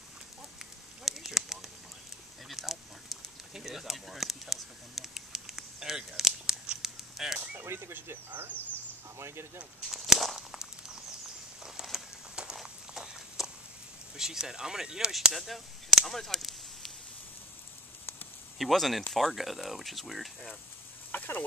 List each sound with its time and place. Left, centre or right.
0.6 s a sound: centre
7.6 s speech: right
9.8 s speech: centre
11.6 s a sound: centre
12.9 s horse: centre
14.1 s speech: centre
16.1 s arrow: centre
18.6 s speech: centre
21.1 s a sound: left